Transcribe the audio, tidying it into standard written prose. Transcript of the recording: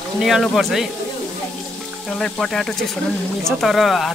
निकाल्नुपर्छ है। यसलाई पट्याटो चिप्स भन्न मिल्छ, तर।